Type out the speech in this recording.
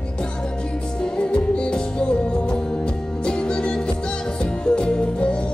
You gotta keep standing strong. And even if you start to fall.